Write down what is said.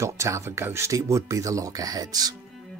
got to have a ghost, it would be the Loggerheads.